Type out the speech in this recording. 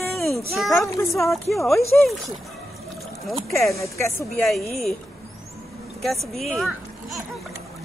Gente, fala pro pessoal aqui, ó. Oi, gente. Não quer, né? Tu quer subir aí? Tu quer subir?